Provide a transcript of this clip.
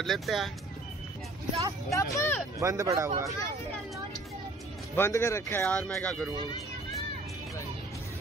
लेते हैं। बंद पड़ा हुआ है, बंद कर रखा है यार, मैं क्या करूँ अब।